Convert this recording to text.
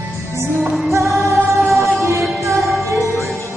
Znów Za dużo masz u góry. pachnie, pachnie. Dojedź.